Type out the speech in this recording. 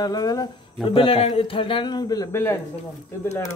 ନା, ପୁରା। ଥାଳି ଟା ବେଲା ବେଲା।